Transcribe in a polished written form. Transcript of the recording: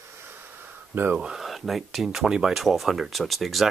No, 1920 by 1200, so it's the exact